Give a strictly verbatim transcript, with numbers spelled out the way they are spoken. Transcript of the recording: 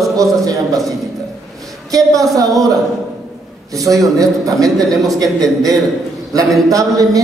Las cosas sean pacíficas. ¿Qué pasa ahora? Si soy honesto, también tenemos que entender, lamentablemente,